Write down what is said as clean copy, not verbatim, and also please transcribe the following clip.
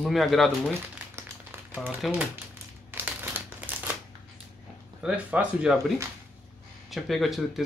Não me agrado muito. Ela tem um... Ela é fácil de abrir. Tinha pego a